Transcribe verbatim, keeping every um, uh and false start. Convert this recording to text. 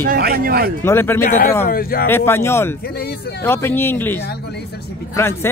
Español. No le permite trabajar. Español. ¿Qué le hizo? Open English. Algo le hizo el Francés.